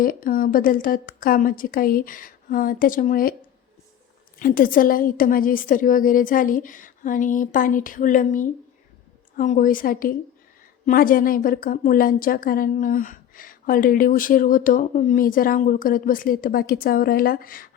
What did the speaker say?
बदलतात कामाचे काही, त्याच्यामुळे. तर चला, इथं माझी इस्त्री वगैरे झाली आणि पाणी ठेवलं मी आंघोळीसाठी. माझ्या नाही बरं का, मुलांच्या, कारण ऑलरेडी उशीर होतो. मी जर आंघोळ करत बसले तर बाकीचं आवरायला.